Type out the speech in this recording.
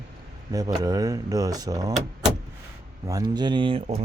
레버를 넣어서 완전히.